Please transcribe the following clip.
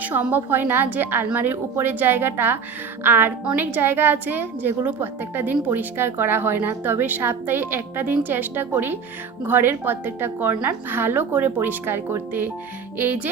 সম্ভব হয় না যে আলমারির উপরের জায়গাটা, আর অনেক জায়গা আছে যেগুলো প্রত্যেকটা দিন পরিষ্কার করা হয় না। তবে সপ্তাহে একটা দিন চেষ্টা করি ঘরের প্রত্যেকটা কর্নার ভালো করে পরিষ্কার করতে। এই যে।